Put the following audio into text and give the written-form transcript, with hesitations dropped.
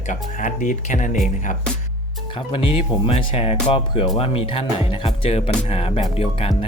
กับฮาร์ดดิสก์แค่นั้นเองนะครับ ครับวันนี้ที่ผมมาแชร์ก็เผื่อว่ามีท่านไหนนะครับ เจอปัญหาแบบเดียวกันนะ